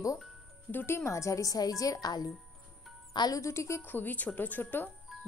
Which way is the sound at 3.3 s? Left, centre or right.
Left.